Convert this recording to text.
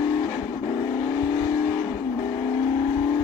(no speech)